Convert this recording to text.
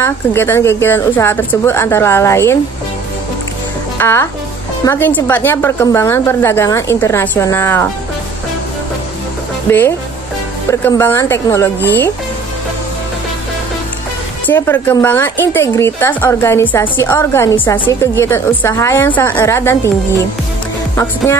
Kegiatan-kegiatan usaha tersebut antara lain: A. Makin cepatnya perkembangan perdagangan internasional. B. Perkembangan teknologi. C. Perkembangan integritas organisasi-organisasi kegiatan usaha yang sangat erat dan tinggi. Maksudnya